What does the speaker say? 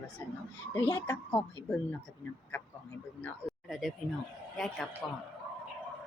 ว่าซั่นเนาะเดี๋ยวยายกลับกล้องให้เบิ่งเนาะค่ะพี่น้องกลับกล้องให้เบิ่งเนาะแล้วเด้อพี่น้องยายกลับกล้อง